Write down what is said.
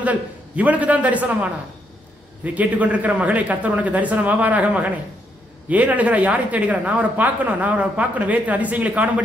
முதல் இவளுக்கு தான் தரிசனமானார். இதை கேட்டுக்கொண்டிருக்கிற மகளை, கர்த்தர் உனக்கு தரிசனம் ஆவாராக. மகனே, ஏன் அழுகிற? யாரை தேடுகிற? நான் அவரை பார்க்கணும், நான் அவரை பார்க்கணும். வேதத்தின் அதிசயங்களை காணும்படி.